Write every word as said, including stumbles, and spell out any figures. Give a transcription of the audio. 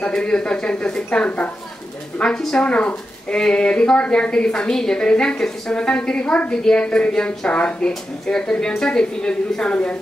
Stato ridotto a centosettanta, ma ci sono eh, ricordi anche di famiglie. Per esempio ci sono tanti ricordi di Ettore Bianciardi. Ettore Bianciardi è il figlio di Luciano Bianciardi.